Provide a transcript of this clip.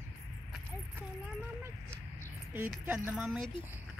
ఏది చందమామ? ఏది?